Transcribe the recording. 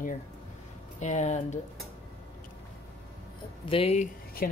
Here, and they can